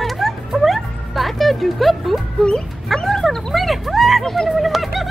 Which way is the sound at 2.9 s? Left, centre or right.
Centre.